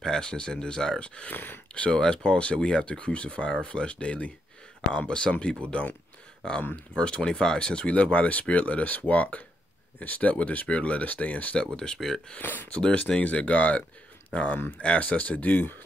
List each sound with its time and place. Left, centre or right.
0.0 s speech: centre
1.3 s speech: left
1.8 s speech: centre
6.4 s speech: centre; by 11.6 s left
11.6 s speech: centre
12.4 s speech: left
12.8 s speech: centre